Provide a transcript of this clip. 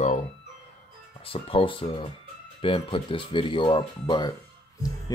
So I'm supposed to been put this video up, but you